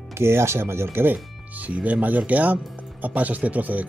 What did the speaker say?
que A sea mayor que B. Si B es mayor que A, pasa este trozo de